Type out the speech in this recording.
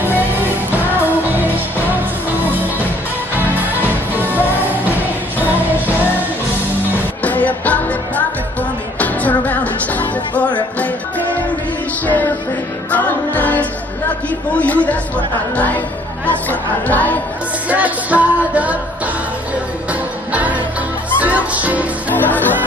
Make my wish come true. You let me treasure you. Play a pop it, pop it for me. Turn around and drop it for a play. Berry champagne on ice. Lucky for you, that's what I like. That's what I like. Sex by the fire night. Silk sheets.